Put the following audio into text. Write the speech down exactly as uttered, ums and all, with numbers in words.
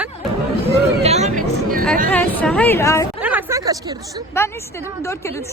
Arkadaşlar hayır. Irmak, sen kaç kere düştün? Ben üç dedim, dört kere düştüm.